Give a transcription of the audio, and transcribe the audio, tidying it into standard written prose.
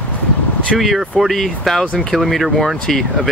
2-year, 40,000 kilometer warranty available.